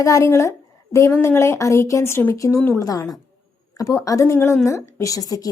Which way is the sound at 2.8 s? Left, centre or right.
Left.